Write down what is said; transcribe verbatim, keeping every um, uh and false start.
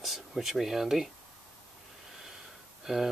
Which would be handy. Uh,